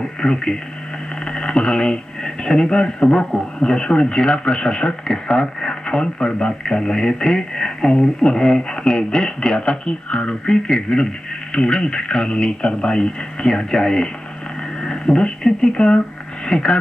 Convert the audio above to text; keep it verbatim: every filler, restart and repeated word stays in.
रोके। उन्होंने शनिवार सुबह को जशोर जिला प्रशासक के साथ फोन पर बात कर रहे थे और उन्हें निर्देश दिया था कि आरोपी के विरुद्ध तुरंत कानूनी कार्रवाई किया जाए। दुष्कृति का शिकार।